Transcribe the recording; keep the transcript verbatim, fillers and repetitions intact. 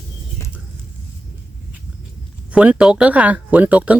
ฝนตกเด้อค่ะ ฝนตกทั้ง